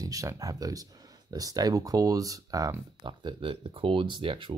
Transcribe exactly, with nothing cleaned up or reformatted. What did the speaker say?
You just don't have those, those stable cores, um, like the, the, the cords, the actual